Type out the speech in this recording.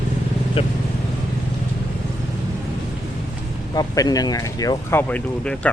จะ ว่าเป็นยังไง เดี๋ยวเข้าไปดูด้วยกัน